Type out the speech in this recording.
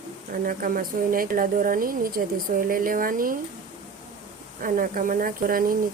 આ નાકામાં સોય નાખેલા દોરાની નીચેથી સોય લઈ લેવાની. આ નાકામાં નાખી દોરાની.